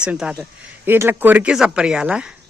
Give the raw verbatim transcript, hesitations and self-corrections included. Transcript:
తాత ఇట్లా కొరికి సప్పరియాలా.